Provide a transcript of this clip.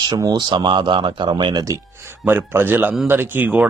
సమాధానకరమైనది. మరి ప్రజలందరికీ కూడా.